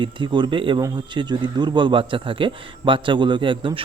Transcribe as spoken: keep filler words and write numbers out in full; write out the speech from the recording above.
বৃদ্ধি করবে এবং হচ্ছে যদি দুর্বল বাচ্চা থাকে, বাচ্চাগুলোকে একদম।